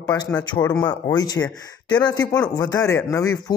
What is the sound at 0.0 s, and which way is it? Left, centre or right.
Speech, centre.